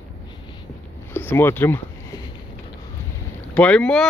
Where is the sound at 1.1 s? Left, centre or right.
Centre.